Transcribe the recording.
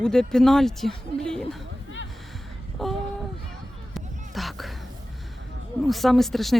Буде пенальті. Блін. А. Так. Ну, саме страшне.